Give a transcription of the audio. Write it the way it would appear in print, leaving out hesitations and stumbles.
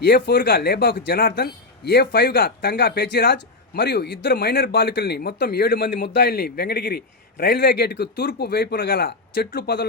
A4గా లేబాకు జనార్దన్, A5గా తంగా పేచిరాజ్ మరియు ఇద్దరు మైనర్ బాలికల్ని మొత్తం 7 మంది ముద్దాయిల్ని వెంకటగిరి రైల్వే గేటుకు తూర్పు వైపున గల చెట్లు పొదల్లో.